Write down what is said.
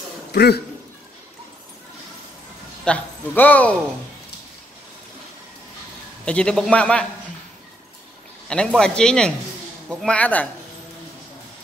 ព្រឹសតា go go តែជិះទៅបុកម៉ាក់ម៉ាក់អាហ្នឹងបុកអាជីងហ្នឹងបុកម៉ាក់តា។